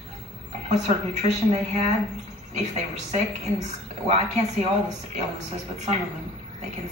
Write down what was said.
What sort of nutrition they had, if they were sick. And, well, I can't see all the illnesses, but some of them they can.